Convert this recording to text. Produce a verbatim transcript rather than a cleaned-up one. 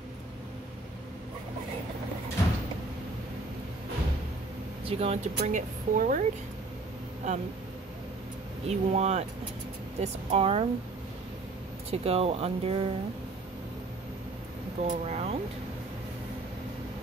You're going to bring it forward. Um, you want this arm to go under, go around.